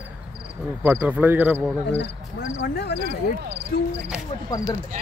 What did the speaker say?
Butterfly ഇങ്ങനെ പോണത്. 1 8 12.